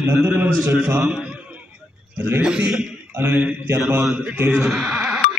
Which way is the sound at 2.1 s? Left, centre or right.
Right.